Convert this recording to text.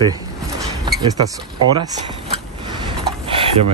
Estas horas. Ya me